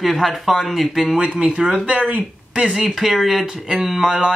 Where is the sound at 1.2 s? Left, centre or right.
Right.